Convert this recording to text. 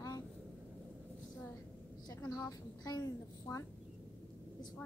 So second half, I'm cleaning the front. This one.